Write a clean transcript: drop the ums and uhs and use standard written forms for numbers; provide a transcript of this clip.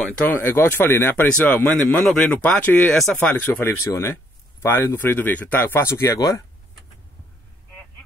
Então, é igual eu te falei, né? Apareceu, ó, manobrei no pátio e essa falha que eu falei pro senhor, né? Falha no freio do veículo. Tá, eu faço o que agora?